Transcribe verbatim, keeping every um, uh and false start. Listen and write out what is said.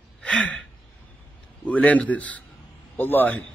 We will end this. Wallahi.